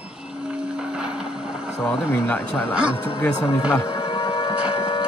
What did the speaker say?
Sau đó thì mình lại chạy lại chỗ kia xem như thế nào.